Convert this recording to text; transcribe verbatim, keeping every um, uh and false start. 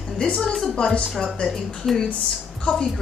And this one is a body scrub that includes coffee.